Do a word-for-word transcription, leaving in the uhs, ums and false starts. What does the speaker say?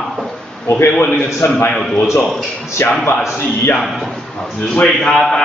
我可以问那个秤盘有多重，想法是一样的，啊，只为它。